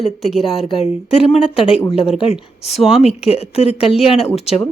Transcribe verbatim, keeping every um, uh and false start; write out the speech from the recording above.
செலுத்துகிறார்கள். திருமண தடை உள்ளவர்கள் சுவாமிக்கு திருக்கல்யாண உற்சவம்.